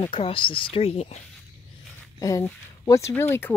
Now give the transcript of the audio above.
Across the street. And what's really cool